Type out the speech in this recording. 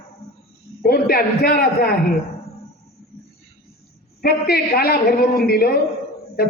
कोणत्या विचाराचा आहे, प्रत्येकाला भरभरून दिलं.